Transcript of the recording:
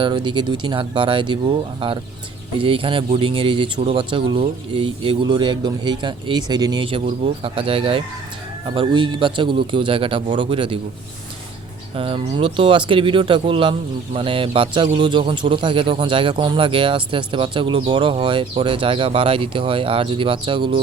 ওইদিকে 2-3 হাত বাড়ায় দিব। আর এই যে এইখানে বোর্ডিংয়ের এই যে ছোটো বাচ্চাগুলো, এগুলোর একদম এই সাইডে নিয়ে এসে পড়বো ফাঁকা জায়গায়। আবার ওই বাচ্চাগুলোকেও জায়গাটা বড় করে দিব। মূলত আজকের ভিডিওটা করলাম, মানে বাচ্চাগুলো যখন ছোট থাকে তখন জায়গা কম লাগে, আস্তে আস্তে বাচ্চাগুলো বড় হয়, পরে জায়গা বাড়ায় দিতে হয়। আর যদি বাচ্চাগুলো